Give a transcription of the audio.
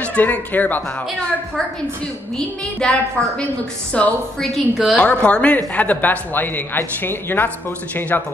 Just didn't care about the house. In our apartment too, we made that apartment look so freaking good. Our apartment had the best lighting. You're not supposed to change out the